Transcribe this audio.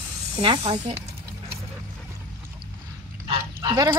You can act like it. You better